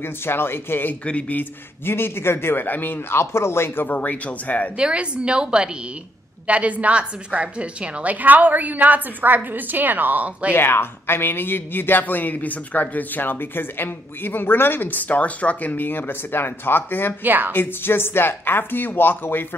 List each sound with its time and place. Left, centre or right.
0.0 s speech: left
1.0 s speech: left
1.4 s speech: left
2.6 s speech: left
3.2 s speech: left
3.8 s speech: left
4.7 s a woman's voice: right
10.5 s speech: left
17.2 s a woman's voice: right
17.5 s speech: left